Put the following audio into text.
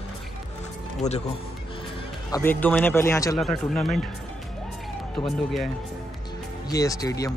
वो देखो, अब 1-2 महीने पहले यहाँ चल रहा था टूर्नामेंट, अब तो बंद हो गया है। ये स्टेडियम।